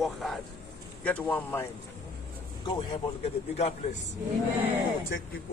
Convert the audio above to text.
Work hard, get one mind. God will help us to get a bigger place. Amen. God will take people.